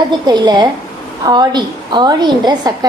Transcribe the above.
வலது கையில் ஆழின்ற சக்கரம்.